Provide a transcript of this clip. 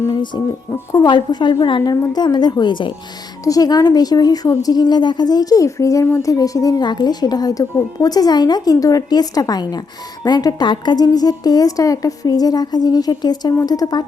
মানে খুব অল্প স্বল্প রান্নার মধ্যে আমাদের হয়ে যায়। তো সে কারণে বেশি বেশি সবজি কিনলে দেখা যায় কি ফ্রিজের মধ্যে বেশি দিন রাখলে সেটা হয়তো পচে যায় না, কিন্তু ওরা টেস্টটা পায় না। মানে একটা টাটকা জিনিসের টেস্ট আর একটা ফ্রিজে রাখা জিনিসের টেস্টের মধ্যে তো।